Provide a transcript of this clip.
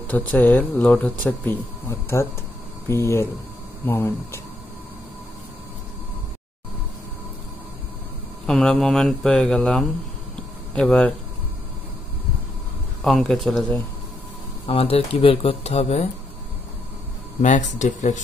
হচ্ছে এল, লোড হচ্ছে পি, অর্থাৎ পিএল মোমেন্ট। আমরা মোমেন্ট পেয়ে গেলাম। এবার অঙ্কে চলে যাই। আমাদের কি বের করতে হবে? Max deflection.